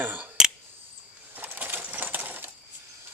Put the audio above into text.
Now.